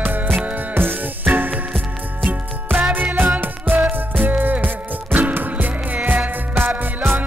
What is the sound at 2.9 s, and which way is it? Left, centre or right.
Music, right.